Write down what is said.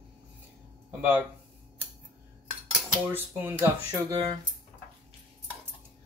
About 4 spoons of sugar.